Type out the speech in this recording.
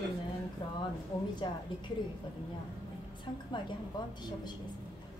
있는 그런 오미자 리큐르이거든요. 네, 상큼하게 한번 드셔보시겠습니다.